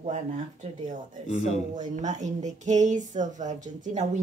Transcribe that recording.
One after the other. So in the case of Argentina, we